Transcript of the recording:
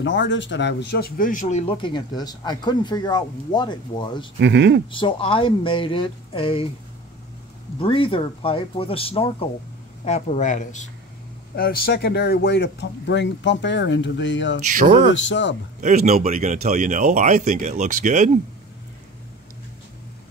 An artist, and I was just visually looking at this. I couldn't figure out what it was. So I made it a breather pipe with a snorkel apparatus. A secondary way to pump air into the sub. There's nobody going to tell you no. I think it looks good.